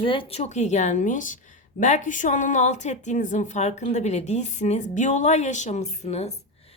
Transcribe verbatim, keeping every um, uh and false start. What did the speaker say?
Size çok iyi gelmiş. Belki şu an onu alt ettiğinizin farkında bile değilsiniz. Bir olay yaşamışsınız.